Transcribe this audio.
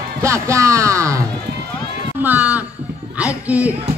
Gagal. Eki.